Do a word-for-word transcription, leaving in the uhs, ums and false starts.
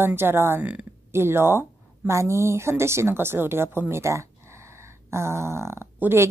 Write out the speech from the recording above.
이런저런 일로 많이 흔드시는 것을 우리가 봅니다. 어, 우리에게.